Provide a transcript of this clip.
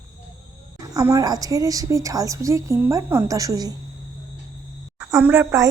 আমার আজকের রেসিপি ঝাল সুজি কিংবা নোনতা সুজি। আমরা প্রায়।